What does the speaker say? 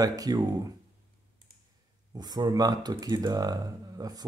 Aqui o formato aqui da